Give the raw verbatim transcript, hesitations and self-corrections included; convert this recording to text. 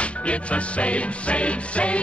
It's a save, save, save.